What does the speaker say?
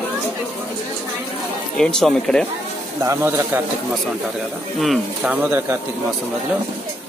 ఏంటి స్వామి ఇక్కడే? దామోదర కార్తీక మాసం అంటారు కదా, దామోదర కార్తీక మాసం బదులు.